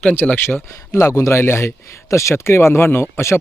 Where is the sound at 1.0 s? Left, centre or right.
Left.